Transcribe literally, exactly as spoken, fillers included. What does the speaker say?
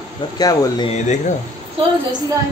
मतलब क्या बोल रही है, देख रहे हो?